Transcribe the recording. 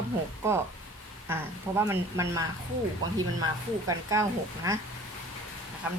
6ก็ เพราะว่ามันมาคู่บางทีมันมาคู่กัน96นะ นะคะ